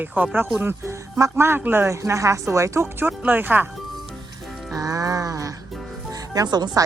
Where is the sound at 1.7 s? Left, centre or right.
Right.